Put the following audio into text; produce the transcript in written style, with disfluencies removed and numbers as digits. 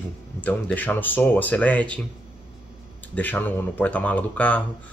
Então, deixar no sol a Celette, deixar no porta-mala do carro.